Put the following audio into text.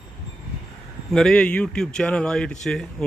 நிறைய YouTube channel ஆயிடுச்சு.